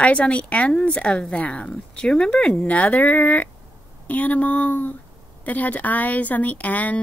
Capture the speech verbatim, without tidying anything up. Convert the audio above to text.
Eyes on the ends of them. Do you remember another animal that had eyes on the end?